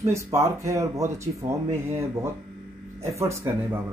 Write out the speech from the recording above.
में स्पार्क है और बहुत अच्छी फॉर्म में है, बहुत एफर्ट्स कर रहे हैं बाबर।